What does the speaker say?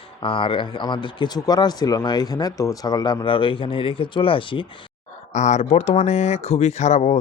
আর আমাদের কিছু করার ছিল না এখানে, তো ছাগলটা আমরা ওইখানে রেখে চলে আসি। আর বর্তমানে খুবই খারাপ।